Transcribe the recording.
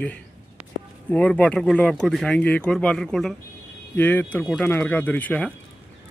और water cooler आपको दिखाएंगे, एक और वाटर कूलर। ये त्रिकुटा नगर का दृश्य है।